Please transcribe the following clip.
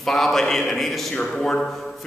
Filed by an agency or board.